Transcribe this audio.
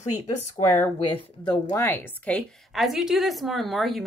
Complete the square with the Y's, okay? As you do this more and more, you